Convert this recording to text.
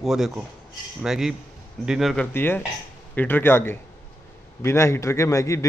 वो देखो Maggi dinner करती है हीटर के आगे, बिना हीटर के मैगी।